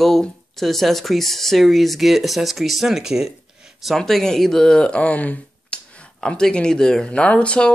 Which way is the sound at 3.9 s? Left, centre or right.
Centre.